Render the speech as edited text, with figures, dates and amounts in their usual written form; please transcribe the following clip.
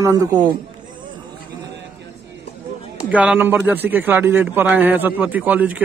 आनंद को। 11 number Jersey के खिलाड़ी रेड पर आए हैं सतवती कॉलेज के।